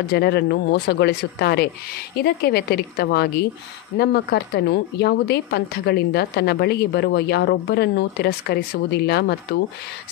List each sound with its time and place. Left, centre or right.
0.0 s speech: left